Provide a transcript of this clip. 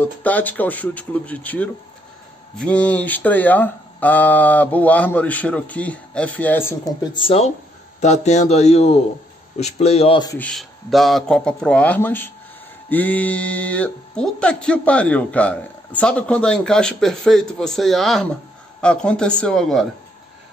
Tactical Shoot Clube de Tiro. Vim estrear a Bull Armory Cherokee FS em competição. Tá tendo aí os playoffs da Copa Pro Armas. E puta que pariu, cara. Sabe quando é encaixe perfeito você e a arma? Aconteceu agora.